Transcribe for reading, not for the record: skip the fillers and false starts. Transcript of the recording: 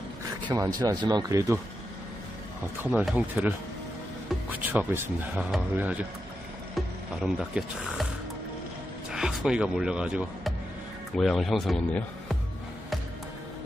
그렇게 많진 않지만 그래도 터널 형태를 구축하고 있습니다. 아, 아주 아름답게 쫙 송이가 몰려가지고 모양을 형성했네요.